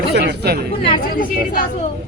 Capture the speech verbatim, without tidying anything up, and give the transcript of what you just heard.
ఇప్పుడు నడిచింది.